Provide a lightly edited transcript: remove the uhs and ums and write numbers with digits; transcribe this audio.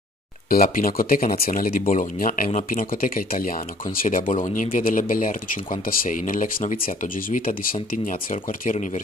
La Pinacoteca Nazionale di Bologna è una pinacoteca italiana con sede a Bologna in via delle Belle Arti 56, nell'ex noviziato gesuita di Sant'Ignazio al quartiere Universitario.